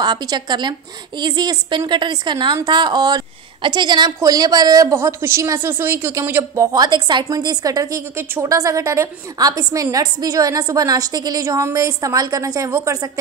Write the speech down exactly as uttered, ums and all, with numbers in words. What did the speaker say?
आप ही चेक कर लें। Easy spin cutter इसका नाम था। और अच्छा जनाब, खोलने पर बहुत खुशी महसूस हुई क्योंकि मुझे बहुत एक्साइटमेंट थी इस कटर की, क्योंकि छोटा सा कटर है। आप इसमें नट्स भी जो है ना सुबह नाश्ते के लिए जो हम इस्तेमाल करना चाहें वो कर सकते हैं।